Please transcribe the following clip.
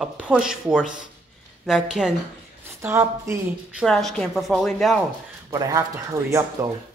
A push force that can stop the trash can from falling down. But I have to hurry up though.